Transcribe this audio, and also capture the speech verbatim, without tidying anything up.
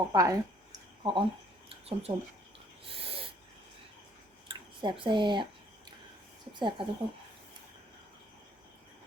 อกไป ขออ่อน สมๆ แซ่บแซ่บ แซ่บๆค่ะทุกคน